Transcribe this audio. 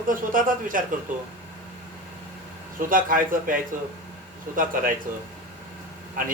फक्त स्वतःचाच विचार करतो, स्वतः खायचं प्यायचं, स्वतः करायचं. आणि.